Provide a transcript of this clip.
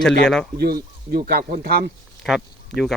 เฉลี่ยแล้ว อยู่กับคนทำ ครับอยู่กับ